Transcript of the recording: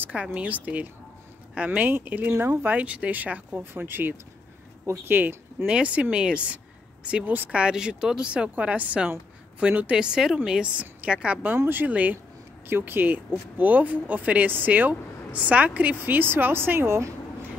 Caminhos dele. Amém? Ele não vai te deixar confundido, porque nesse mês, se buscares de todo o seu coração, foi no terceiro mês que acabamos de ler que o que? O povo ofereceu sacrifício ao Senhor.